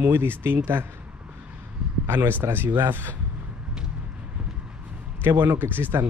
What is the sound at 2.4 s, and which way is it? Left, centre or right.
Speech, right.